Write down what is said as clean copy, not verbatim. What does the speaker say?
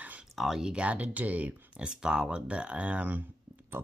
All you got to do is follow the